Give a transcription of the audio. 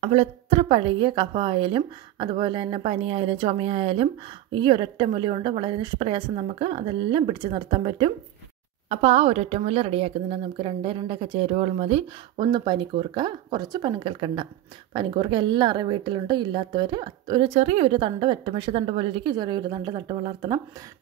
അപ്പോൾ എത്ര പഴകിയ കഫമായാലും അതുപോലെ തന്നെ പനിയായാലും ചുമയായാലും ഈ ഒരൊറ്റ മൂലി കൊണ്ട് വളരെ നിഷ്പ്രയാസം നമുക്ക് അതെല്ലാം പിടിച്ച് നിർത്താൻ പറ്റും. അപ്പോൾ ആ ഒരൊറ്റമൂലി റെഡിയാക്കുന്നതിന് നമുക്ക് രണ്ടേ രണ്ടൊക്കെ ചേരുവകൾ മതി. ഒന്ന് പനിക്കൂർക്ക, കുറച്ച് പനക്കൽക്കണ്ടം. പനിക്കൂർക്ക എല്ലാവരുടെ വീട്ടിലുണ്ട്. ഇല്ലാത്തവർ ഒരു ചെറിയൊരു തണ്ട്, വെറ്റമഷി തണ്ട് പോലെ ഇരിക്കും, ചെറിയൊരു തണ്ട് നട്ട് വളർത്തണം.